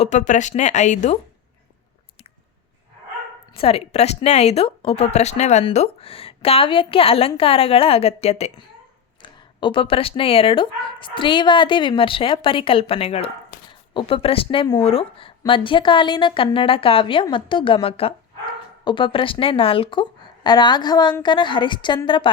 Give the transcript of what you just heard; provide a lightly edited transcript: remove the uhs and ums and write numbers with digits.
ಉಪಪ್ರಶ್ನೆ 5, ಸಾರಿ, ಪ್ರಶ್ನೆ 5, ಉಪಪ್ರಶ್ನೆ 1, ಕಾವ್ಯಕ್ಕೆ ಅಲಂಕಾರಗಳ ಅಗತ್ಯತೆ. ಉಪಪ್ರಶ್ನೆ 2, ಸ್ತ್ರೀವಾದಿ ವಿಮರ್ಶೆಯ ಪರಿಕಲ್ಪನೆಗಳು. ಉಪಪ್ರಶ್ನೆ 3, ಮಧ್ಯಕಾಲೀನ ಕನ್ನಡ ಕಾವ್ಯ ಮತ್ತು ಗಮಕ. ಉಪಪ್ರಶ್ನೆ 4, ರಾಘವಾಂಕನ ಹರಿಶ್ಚಂದ್ರ.